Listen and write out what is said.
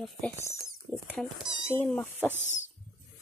Your face. You can't see my face.